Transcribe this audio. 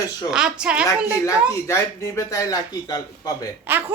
আচ্ছা, এখন দেখবো। লাকি, লাকি, যাই নিবে তাই লাকি পাবে। এখন।